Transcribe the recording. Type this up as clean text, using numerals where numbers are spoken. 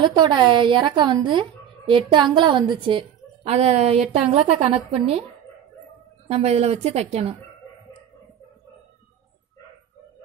கழுத்தோட இறக்கம் வந்து 8 அங்குலம் வந்துச்சு. அதை 8 அங்குலத்தை கணக்கு பண்ணி நம்ம இதில் வச்சு தைக்கணும்.